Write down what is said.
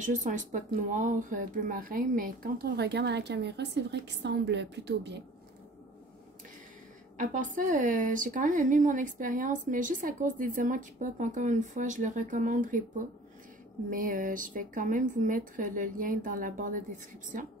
Juste un spot noir bleu marin, mais quand on le regarde à la caméra, c'est vrai qu'il semble plutôt bien. À part ça, j'ai quand même aimé mon expérience, mais juste à cause des diamants qui pop, encore une fois, je le recommanderai pas. Mais je vais quand même vous mettre le lien dans la barre de description.